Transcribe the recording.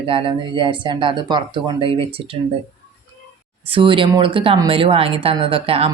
എന്ന് വിചാരിച്ചാണ്ട് അത് പുറത്ത് കൊണ്ടുപോയി വെച്ചിട്ടുണ്ട്. സൂര്യമോൾക്ക് കമ്മൽ വാങ്ങി തന്നതൊക്കെ.